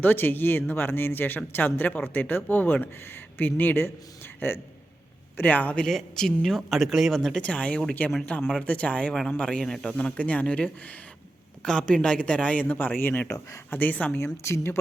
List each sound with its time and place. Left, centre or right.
0.0 s speech: left
5.4 s speech: left
5.9 s speech: centre
6.7 s speech: centre
7.1 s speech: centre
7.4 s speech: left
10.0 s speech: left
12.7 s speech: left
14.4 s speech: left